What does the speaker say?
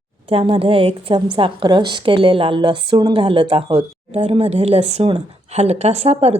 त्यामध्ये 1 चमचा क्रश केलेला लसूण घालत आहोत. बटरमध्ये लसूण हलकासा.